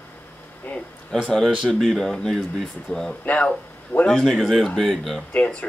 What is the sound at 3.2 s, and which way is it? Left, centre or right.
Speech, left.